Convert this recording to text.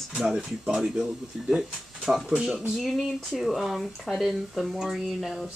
Not if you bodybuild with your dick. Cock push-ups. You need to cut in the more you know.